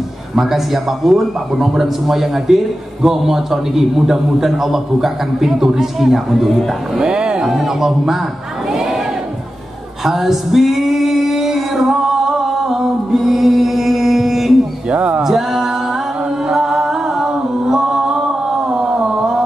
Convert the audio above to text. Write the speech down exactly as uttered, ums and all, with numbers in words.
Maka siapapun Pak Purnomo dan semua yang hadir, go maca niki, mudah-mudahan Allah bukakan pintu rezekinya untuk kita. Amin. Amin Allahumma. Amin. Hasbi Rabbi ya. Jalla.